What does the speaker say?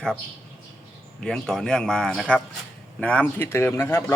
ครับ เลี้ยงต่อเนื่องมานะครับ น้ำที่เติมนะครับ